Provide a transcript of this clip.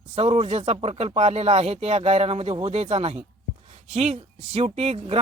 सौर ऊर्जेचा प्रकल्प आलेला आहे, ते या गायरानामध्ये होऊ द्यायचा नाही. ही शेवटी.